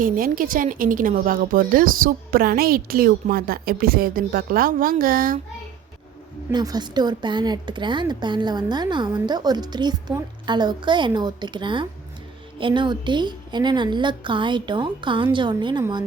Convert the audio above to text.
Indian kitchen. இன்றைக்கி நம்ம பார்க்க போகிறது சூப்பரான இட்லி உப்புமா தான். எப்படி செய்யுதுன்னு பார்க்கலாம் வாங்க. நான் ஃபஸ்ட்டு ஒரு பேன் எடுத்துக்கிறேன். அந்த பேனில் வந்து நான் வந்து ஒரு 3 ஸ்பூன் அளவுக்கு எண்ணெய் ஊற்றிக்கிறேன். எண்ணெய் ஊற்றி எண்ணெய் நல்லா காயட்டும். காஞ்ச உடனே நம்ம